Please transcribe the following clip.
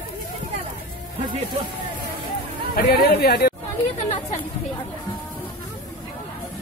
हटिए हटिए। चलिए तो ना चली।